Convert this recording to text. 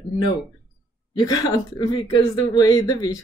No, you can't, because the way the